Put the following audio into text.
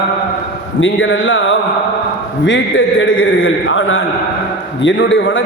நீங்கள் எல்லாம் வீட்டை தேடுகிறீர்கள், ஆனால் என்னுடைய வணக்க